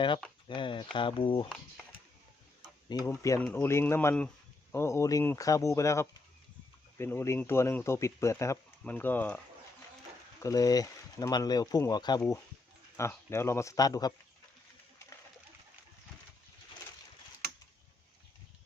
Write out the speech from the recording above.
ครับคาบู นี่ผมเปลี่ยน O-ring น้ำมันO-ring คาบูไปแล้วครับ เป็น O-ring ตัวหนึ่งตัวปิดเปิดนะครับ มันก็ เลยน้ำมันเร็วพุ่งออกคาบู อ่ะเดี๋ยวเรามาสตาร์ทดูครับ